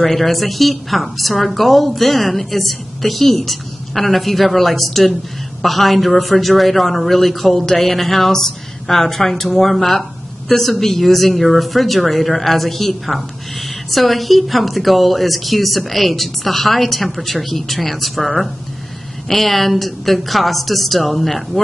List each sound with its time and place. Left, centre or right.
0.0 s a woman's voice: centre